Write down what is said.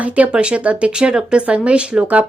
ಸಾಹಿತ್ಯ ಪರಿಷತ್ ಅಧ್ಯಕ್ಷ ಡಾ ಸಂಗಮೇಶ್ ಲೋಕಾಪುರ.